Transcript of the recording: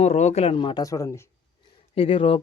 రోకులు అనమాట. చూడండి, ఇది.